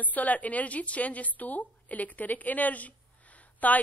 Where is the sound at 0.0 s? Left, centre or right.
Left.